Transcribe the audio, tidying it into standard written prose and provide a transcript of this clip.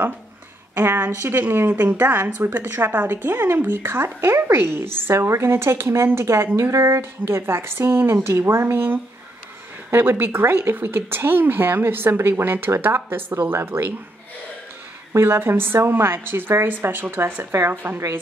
And she didn't need anything done, so we put the trap out again and we caught Aries. So we're going to take him in to get neutered and get vaccine and deworming. And it would be great if we could tame him if somebody wanted to adopt this little lovely. We love him so much. He's very special to us at Feral Fundraising.